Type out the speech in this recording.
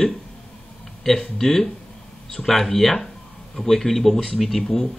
F2 sou klavye a, w ap wè ke li ba w posiblite pou.